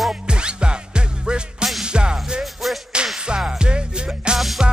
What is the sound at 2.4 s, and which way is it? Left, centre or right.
Music, centre.